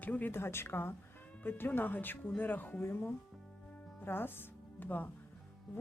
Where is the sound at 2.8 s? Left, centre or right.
Left.